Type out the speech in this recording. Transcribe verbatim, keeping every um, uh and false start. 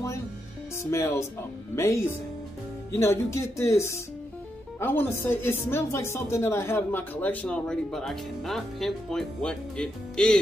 One smells amazing. You know, you get this, I want to say it smells like something that I have in my collection already, but I cannot pinpoint what it is.